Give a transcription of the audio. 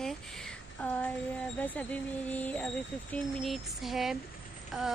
और बस अभी मेरी अभी 15 मिनट्स है।